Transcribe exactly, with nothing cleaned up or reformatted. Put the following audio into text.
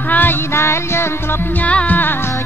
ថៃដែលយើងធ្លាប់ផ្ញើ។